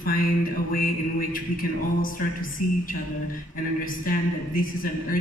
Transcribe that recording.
Find a way in which we can all start to see each other and understand that this is an